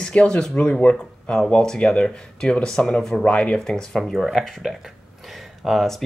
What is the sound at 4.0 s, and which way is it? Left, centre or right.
Speech, centre.